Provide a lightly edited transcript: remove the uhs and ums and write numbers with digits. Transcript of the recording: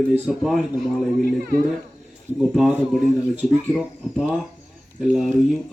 ஏசப்பா, இந்த மாலை வேளையிலே கூட உங்கள் பாதம் படி நாங்கள் ஜெபிக்கிறோம். அப்பா, எல்லாரையும்.